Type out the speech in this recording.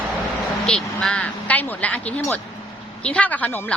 เก่งมาก ใกล้หมดแล้วอ่ะกินให้หมด กินข้าวกับขนมเหรอ